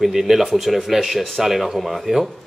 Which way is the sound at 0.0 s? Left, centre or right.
Centre.